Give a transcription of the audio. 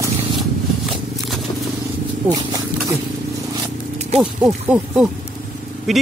Oh.